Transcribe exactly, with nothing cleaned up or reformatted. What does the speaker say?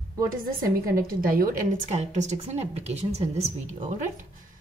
What is the semiconductor diode and its characteristics and applications in this video. Alright.